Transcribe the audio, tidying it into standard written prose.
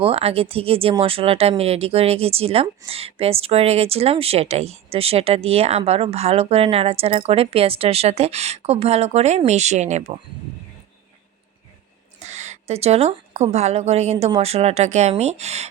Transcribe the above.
আগে থেকে যে মশলাটা আমি রেডি করে রেখেছিলাম, পেস্ট করে রেখেছিলাম সেটাই। তো সেটা দিয়ে আবারও ভালো করে নাড়াচাড়া করে পেঁয়াজটার সাথে খুব ভালো করে মিশিয়ে নেব। তো চলো খুব ভালো করে কিন্তু মশলাটাকে আমি